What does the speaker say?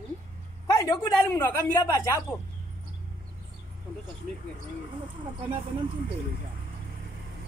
Kwai ndokudani munhu akamira pachapo. Ndozvazvinoitwa here? Pana muchembere.